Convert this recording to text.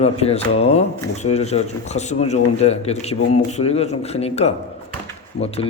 마필에서 목소리를 제가 좀 컸으면 좋은데 그래도 기본 목소리가 좀 크니까 뭐.